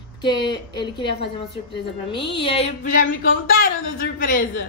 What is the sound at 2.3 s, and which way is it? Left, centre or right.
Speech, centre.